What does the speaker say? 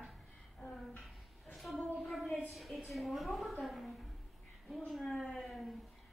Чтобы управлять этим роботом, нужно